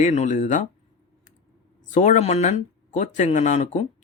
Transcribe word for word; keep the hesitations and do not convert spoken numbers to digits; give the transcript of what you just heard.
நூல் இதுதான். சோழ மன்னன் கோச்செங்கணானுக்கும்.